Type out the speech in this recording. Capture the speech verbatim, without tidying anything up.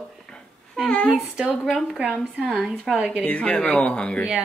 And he's still grump grumps, huh? He's probably getting hungry. He's getting a little hungry. Yeah.